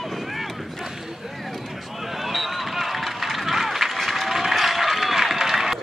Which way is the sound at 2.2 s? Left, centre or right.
Centre.